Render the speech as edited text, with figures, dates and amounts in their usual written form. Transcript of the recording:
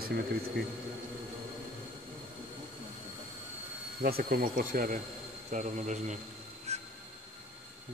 Symetricky. Zase kolmo po čiare, teda rovnobežne.